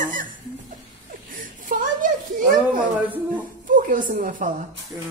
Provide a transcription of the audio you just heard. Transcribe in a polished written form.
Fale aqui, Eu não vou falar isso não. Por que você não vai falar?